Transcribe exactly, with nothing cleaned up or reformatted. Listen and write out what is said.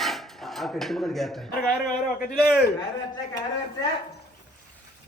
ആ കെട്ടുമ്പോൾ കയറ്റേ. കയറ് കയറ് ബക്കറ്റിലേ. കയറ് വരട്ടെ, കയറ് വരട്ടെ.